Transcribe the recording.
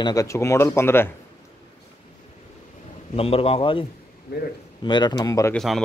कच्छू का model 15, number कहाँ का जी? मेरठ। मेरठ नंबर है किसान।